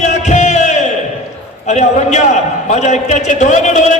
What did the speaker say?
आखे. अरे औरंग्या, माझ्या एकट्याचे दोन डोळे.